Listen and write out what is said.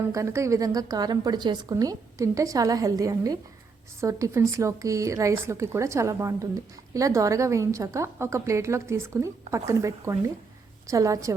కనుక ఈ విధంగా కారం పొడి చేసుకుని తింటే చాలా హెల్దీ అండి. సో టిఫిన్స్లోకి, రైస్లోకి కూడా చాలా బాగుంటుంది. ఇలా దోరగా వేయించాక ఒక ప్లేట్లోకి తీసుకుని పక్కన పెట్టుకోండి. చల్లార్చే.